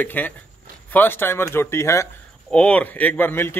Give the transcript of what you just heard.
देखें, first timer झोटी है और एक बार मिल्किंग।